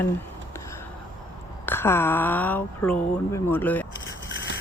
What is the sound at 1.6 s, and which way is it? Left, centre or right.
Speech, centre.